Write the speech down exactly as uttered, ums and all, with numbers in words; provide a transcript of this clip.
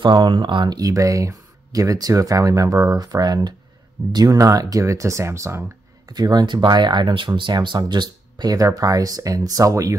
Phone on eBay, give it to a family member or friend. Do not give it to Samsung. If you're going to buy items from Samsung, just pay their price and sell what you